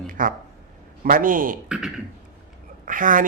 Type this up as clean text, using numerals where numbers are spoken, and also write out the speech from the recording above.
ครับ บัดนี้ ห่าน